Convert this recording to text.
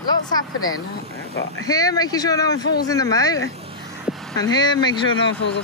Lots happening. I've got here making sure no one falls in the moat, and here making sure no one falls off.